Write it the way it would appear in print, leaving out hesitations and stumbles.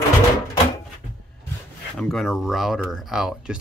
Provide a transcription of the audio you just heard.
I'm going to router out just